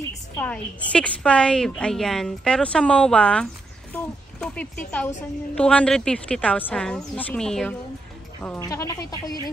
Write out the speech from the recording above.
6.5. 6.5. Ayan. Pero sa MOA, 250,000 yun. 250,000. Diyos Oo, nakita ko mio. yun. Oo. Tsaka nakita ko yun.